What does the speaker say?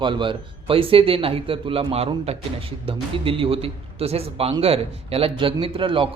कॉलवर पैसे दे नाही तर तुला मारून टाकेन अशी धमकी दिली होती. तसेच बांगर याला जगमित्र लॉ.